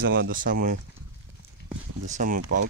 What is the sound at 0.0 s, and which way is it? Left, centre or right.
Speech, right.